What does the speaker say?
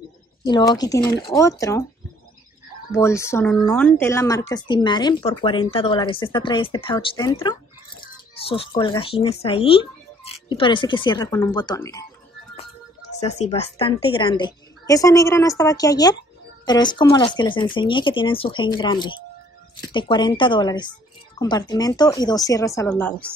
Y luego aquí tienen otro bolsononón de la marca Steve Madden por $40. Esta trae este pouch dentro, sus colgajines ahí, y parece que cierra con un botón. Miren. Es así, bastante grande. Esa negra no estaba aquí ayer, pero es como las que les enseñé que tienen su gen grande. De $40. Compartimento y dos cierres a los lados.